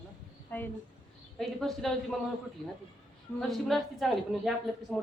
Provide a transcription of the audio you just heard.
आहे ना. पहिली फरशी लावली ती मग म्हणून फुटली ना ती. फरशी पण असती चांगली, पण हे आपल्यात कसं.